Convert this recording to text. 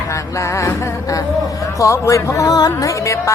ห่างลา ขออวยพรให้แม่ป